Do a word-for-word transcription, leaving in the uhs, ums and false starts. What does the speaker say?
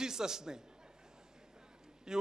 Jesus' name. You